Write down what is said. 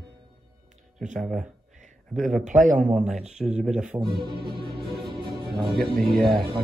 Just have a bit of a play on one night, just a bit of fun. And I'll get me.